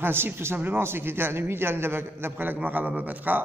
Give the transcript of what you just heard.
Principe, tout simplement, c'est que les 8 derniers d'après la Gemara Baba Batra,